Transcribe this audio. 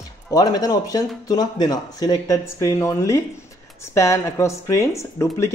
ඔයාලට මෙතන ඔප්ෂන් තුනක් දෙනවා. Selected screen only, span across screens, duplicate.